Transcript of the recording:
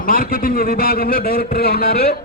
Marketing విభాగంలో director గా ఉన్నారు.